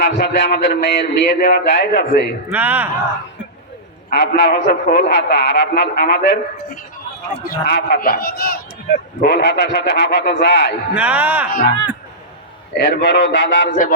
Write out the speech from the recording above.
সাথে আমাদের মেয়ের বিয়ে দেওয়া জায়েজ আছে? না। আপনার হচ্ছে ফুল হাতা, আর আপনার আমাদের হাফ হাতা। ফুল হাতার সাথে হাফ হাতা যায় না। না। এরপরও দাদার যে।